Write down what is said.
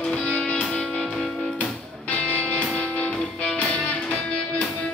(no speech)